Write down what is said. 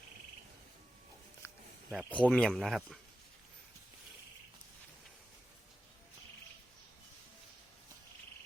แบบโครเมียมนะครับ